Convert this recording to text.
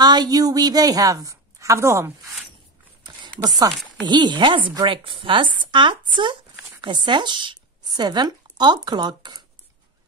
I, you, we, they have، حفظوهم. بصح he has breakfast at قساش؟ 7 o'clock.